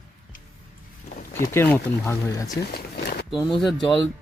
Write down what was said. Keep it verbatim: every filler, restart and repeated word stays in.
কেকের মতন ভাগ হয়ে গেছে। তরমুজের জল।